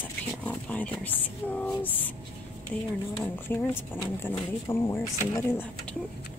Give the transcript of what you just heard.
Up here all by themselves. They are not on clearance, but I'm going to leave them where somebody left them.